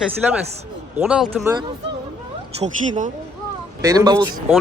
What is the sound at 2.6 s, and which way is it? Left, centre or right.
Speech, right.